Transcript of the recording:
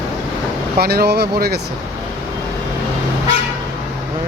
পানির অভাবে মরে গেছে।